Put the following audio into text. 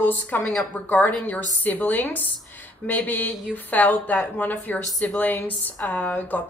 Coming up regarding your siblings. Maybe you felt that one of your siblings got